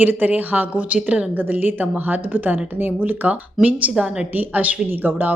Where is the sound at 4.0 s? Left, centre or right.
Centre.